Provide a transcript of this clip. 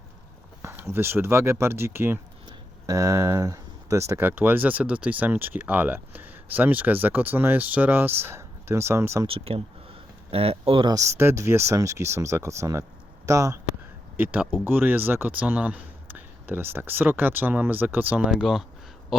Wyszły dwa gepardziki. To jest taka aktualizacja do tej samiczki, ale samiczka jest zakocona jeszcze raz tym samym samczykiem. Oraz te dwie samiczki są zakocone. Ta i ta u góry jest zakocona. Teraz tak, srokacza mamy zakoconego.